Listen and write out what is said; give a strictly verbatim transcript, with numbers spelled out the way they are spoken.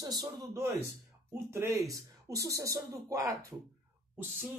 Sucessor do dois, o três, o sucessor do quatro, o cinco.